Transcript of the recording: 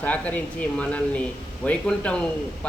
సహకరించి మనల్ని వైకుంఠం.